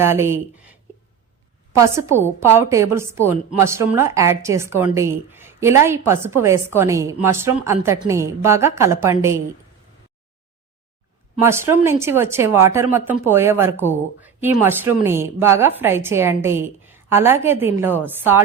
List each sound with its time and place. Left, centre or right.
0.0 s a woman's voice: centre
11.3 s a woman's voice: centre